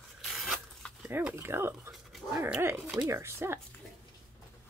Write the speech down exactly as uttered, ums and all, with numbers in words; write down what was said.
There we go. All right, we are set.